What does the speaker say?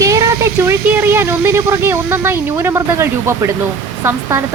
കേരളത്തെ ചുഴറ്റിയെറിയാൻ ഒന്നിനു പുറകെ ഒന്നൊന്നായി ന്യൂനമർദ്ദങ്ങൾ രൂപപ്പെടുന്നു. സംസ്ഥാനത്ത്.